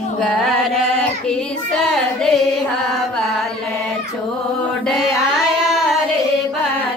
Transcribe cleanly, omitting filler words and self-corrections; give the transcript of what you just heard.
घर किस दे हवाले छोड़ आया रे।